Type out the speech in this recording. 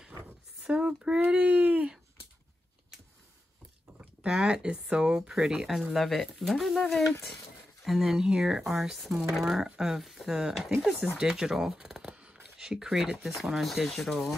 So pretty. That is so pretty. I love it. Love it, love it. And then here are some more of the, I think this is digital. She created this one on digital.